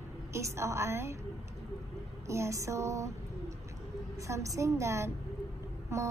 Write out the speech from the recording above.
Is alright. Yeah, so something that more.